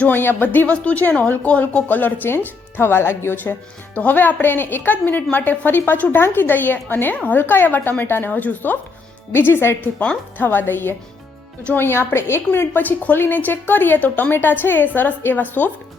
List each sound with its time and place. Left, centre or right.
0.1 s a woman's voice: left
3.9 s a woman's voice: left
9.3 s speech: left
10.3 s speech: left
12.5 s a woman's voice: left